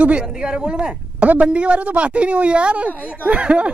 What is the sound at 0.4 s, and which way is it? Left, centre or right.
Speech, centre.